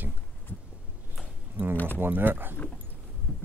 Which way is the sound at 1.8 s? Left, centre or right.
Right.